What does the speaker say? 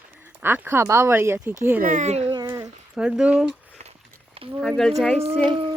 આખા બાવળિયાથી ઘેરાઈ ગયા. બધું આગળ જાય છે.